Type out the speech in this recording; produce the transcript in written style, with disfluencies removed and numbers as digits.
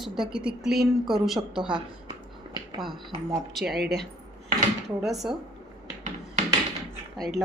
सुद्धा किती क्लीन करू शकतो हा. पहा, हा मॉपची आयडिया. थोडंसं साईडला.